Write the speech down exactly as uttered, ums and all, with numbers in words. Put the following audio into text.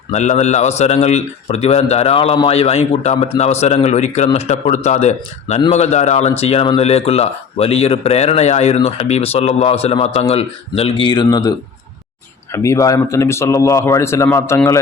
നല്ല നല്ല അവസരങ്ങൾ, പ്രതിഫലം ധാരാളമായി വാങ്ങിക്കൂട്ടാൻ പറ്റുന്ന അവസരങ്ങൾ ഒരിക്കലും നഷ്ടപ്പെടുത്താതെ നന്മകൾ ധാരാളം ചെയ്യണമെന്നതിലേക്കുള്ള വലിയൊരു പ്രേരണയായിരുന്നു ഹബീബ് സല്ലല്ലാഹു അലൈഹി വസല്ലമ തങ്ങൾ നൽകിയിരുന്നത്. ഹബീബായ മുത്തുനബി സല്ലല്ലാഹു അലൈഹി വസല്ലമ തങ്ങളെ.